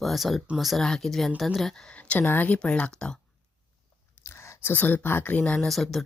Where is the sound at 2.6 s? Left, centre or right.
Centre.